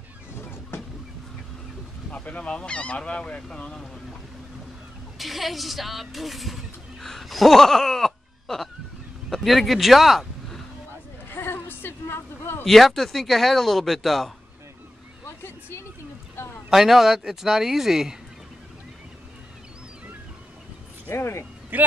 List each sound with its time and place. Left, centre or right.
0.4 s vehicle: left
2.0 s speech: left
5.2 s speech: centre
11.2 s bleat: left
12.6 s speech: centre
15.2 s a sound: left
16.7 s a man's voice: centre
21.1 s speech: left
21.7 s a man's voice: right